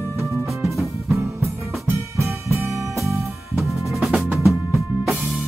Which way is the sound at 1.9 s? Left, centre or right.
Right.